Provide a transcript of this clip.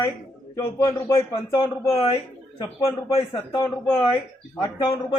54 रुपये, 55 रुपये, 56 रुपये, 57 रुपये, 58 रुपये.